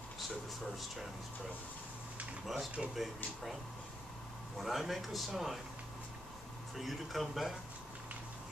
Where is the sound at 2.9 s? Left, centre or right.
Centre.